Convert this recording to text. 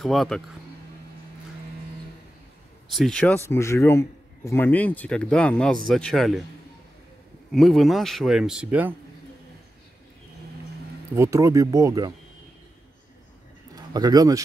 Схваток. Сейчас мы живем в моменте, когда нас зачали. Мы вынашиваем себя в утробе Бога. А когда